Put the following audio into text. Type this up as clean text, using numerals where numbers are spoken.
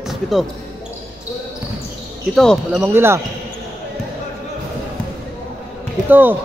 Pito. Pito, lamang nila. Pito.